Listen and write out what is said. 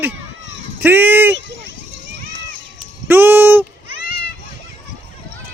3, 2।